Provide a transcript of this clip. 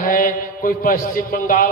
है, कोई पश्चिम बंगाल।